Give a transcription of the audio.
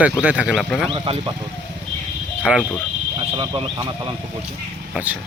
কোথায় থাকেন আপনারা? আমরা কালীপাথর। সালানপুর। হ্যাঁ, সালানপুর, আমরা থানা সালানপুর বলছি। আচ্ছা।